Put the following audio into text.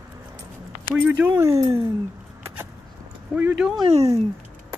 What are you doing? What are you doing?